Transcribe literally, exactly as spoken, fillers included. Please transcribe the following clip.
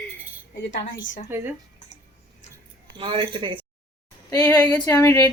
এই যে টানা হিচড়া। এই যে মামা দেখতে পেয়ে গেছে। তো এই হয়ে গেছে, আমি রেডি।